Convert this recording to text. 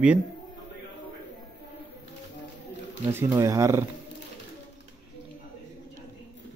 Bien. No es sino dejar.